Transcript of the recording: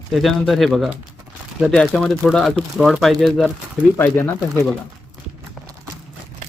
त्याच्यानंतर हे बघा, जर याच्यामध्ये थोडं अजून ब्रॉड पाहिजे, जर हेवी पाहिजे ना, तर हे बघा.